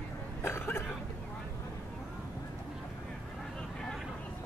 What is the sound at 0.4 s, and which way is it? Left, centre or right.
Cough, left.